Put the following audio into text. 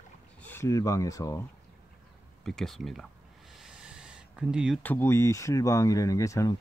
실방에서 뵙겠습니다. 근데 유튜브 이 실방이라는 게 저는